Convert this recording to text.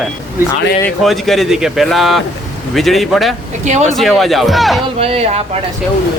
આણે એવી ખોજ કરી હતી કે પહેલા વીજળી પડે પછી અવાજ આવે. કેવલભાઈ આ પાડે છે એવું.